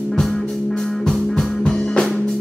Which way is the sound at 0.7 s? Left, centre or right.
Centre.